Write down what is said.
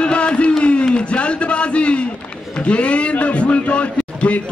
जल्दबाजी जल्दबाजी, गेंद फुल टॉस गेंद।